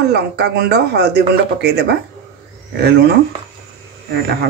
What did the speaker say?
ଲଙ୍କା ଗୁଣ୍ଡ, ହଳଦୀ ଗୁଣ୍ଡ ପକାଇଦେବା। ଲୁଣ, ଏଇଟା।